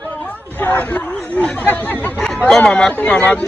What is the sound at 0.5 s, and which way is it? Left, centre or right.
Speech, left.